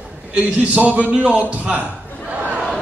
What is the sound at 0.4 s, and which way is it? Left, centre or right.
A man's voice, right.